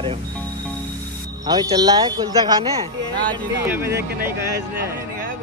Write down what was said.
हाँ भाई चल रहा है कुलचा खाने। ना जी, हमें देख के नहीं खाया इसने।